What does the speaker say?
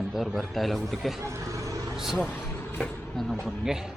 ಅಂತವ್ರು ಬರ್ತಾ ಇಲ್ಲ ಊಟಕ್ಕೆ. ಸೊ ನನ್ನೊಬ್ಬನಿಗೆ.